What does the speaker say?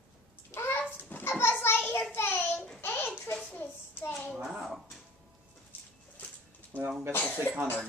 I have a Buzz Lightyear thing and a Christmas thing. Wow. Well, I guess we'll see Connor.